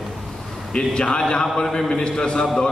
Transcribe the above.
ये जहाँ जहाँ पर भी मिनिस्टर साहब दौरे।